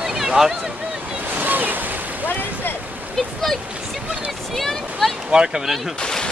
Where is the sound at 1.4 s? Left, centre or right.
Right.